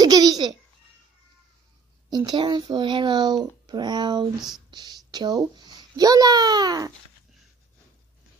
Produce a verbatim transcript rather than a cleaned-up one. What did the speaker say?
¿Qué dice? In for hello, Browns, Joe. ¡Yola!